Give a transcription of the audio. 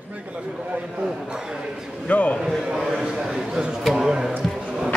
Meikäläisen kokoinen puukko. Joo. Jeesus.